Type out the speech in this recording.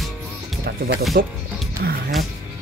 Kita coba tutup. Nah, ya.